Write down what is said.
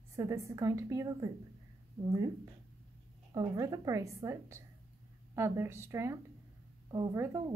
So this is going to be the loop. Loop over the bracelet, other strand over the